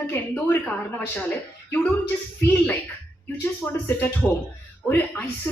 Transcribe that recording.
എന്തോ ഒരു കാരണവശാൽ you don't just feel like you just want to sit at home. ഒരു.